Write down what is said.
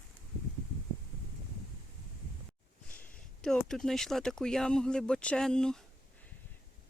Так, тут знайшла таку яму глибоченну.